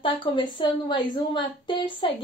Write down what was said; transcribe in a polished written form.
Tá começando mais uma Terça.